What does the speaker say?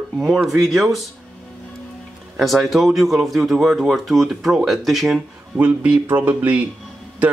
More videos. As I told you, Call of Duty World War II, the Pro Edition, will be probably